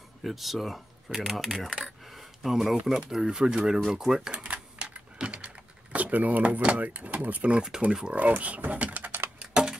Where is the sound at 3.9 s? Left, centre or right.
Centre.